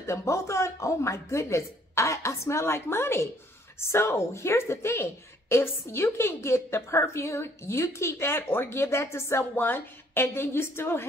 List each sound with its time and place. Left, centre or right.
0.0 s a woman's voice: left